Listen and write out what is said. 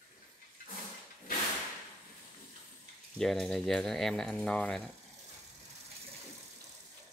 Giờ này là giờ các em đã ăn no rồi đó.